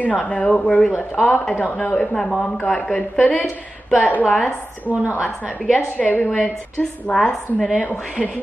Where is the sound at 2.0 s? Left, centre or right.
Centre.